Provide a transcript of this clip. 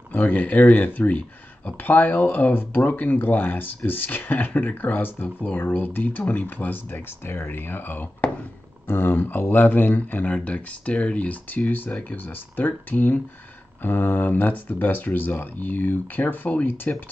Okay, area 3. A pile of broken glass is scattered across the floor. Roll d20 plus dexterity. Uh-oh. 11, and our dexterity is 2, so that gives us 13. That's the best result. You carefully